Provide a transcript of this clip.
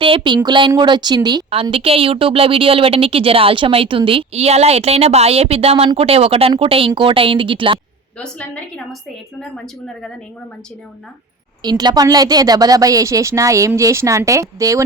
Pink line కూడా వచ్చింది. అందుకే యూట్యూబ్ లో వీడియోలు పెట్టడానికి జర ఆలస్యం అవుతుంది. ఇవాళ ఎట్లయినా బాగా చేపిద్దాం అనుకుంటే ఒకటనుకుంటే ఇంకోటి అయింది గిట్లా. దోస్తులందరికీ నమస్తే. ఎట్లున్నారు? మంచిగా ఉన్నారు కదా? నేను కూడా మంచిగానే ఉన్నా. ఇంట్లో పనులు అయితే దెబ్బ దెబ్బ చేసేసిన. ఏం చేసినా అంటే దేవుని.